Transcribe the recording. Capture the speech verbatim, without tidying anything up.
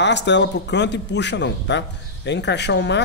Arrasta ela pro canto e puxa não, tá? É encaixar o máximo.